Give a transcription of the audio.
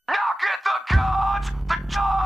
Now get the guns, the